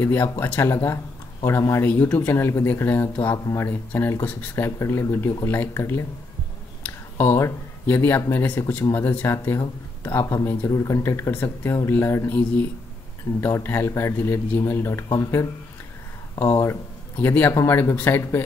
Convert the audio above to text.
यदि आपको अच्छा लगा और हमारे YouTube channel पर देख रहे हैं तो आप हमारे चैनल को सब्सक्राइब कर ले, वीडियो को लाइक कर ले। और यदि आप मेरे से कुछ मदद चाहते हो तो आप हमें ज़रूर कांटेक्ट कर सकते हो learneasy.help@gmail.com पर। और यदि आप हमारे वेबसाइट पे